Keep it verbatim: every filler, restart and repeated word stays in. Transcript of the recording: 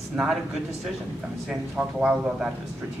It's not a good decision. I mean, Sandy talked a while about that strategic.